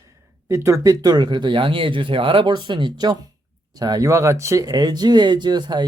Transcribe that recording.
삐뚤삐뚤 그래도 양해해 주세요. 알아볼 수는 있죠? 자, 이와 같이 as as 사이.